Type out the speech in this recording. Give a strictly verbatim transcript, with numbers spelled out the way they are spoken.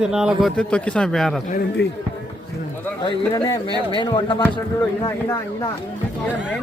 నాలుగు పోతే తొక్కి సంపారు. ఈయననే మెయిన్ వంట మాస్టర్ చూడు. ఈయన ఈయన ఈయన.